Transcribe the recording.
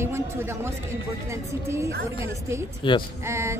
I went to the mosque in Portland City, Oregon State. Yes. And